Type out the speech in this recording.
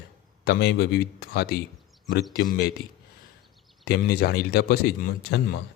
તમેવ વિદિત્વાતિ મૃત્યુમેતિ. તેમને જાણી લીધા પછી જ જન્મ.